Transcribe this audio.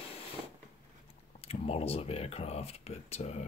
Models of aircraft, but